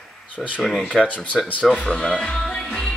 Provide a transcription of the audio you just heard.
Especially when you can catch them sitting still for a minute.